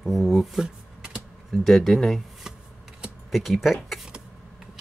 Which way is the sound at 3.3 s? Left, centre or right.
Centre.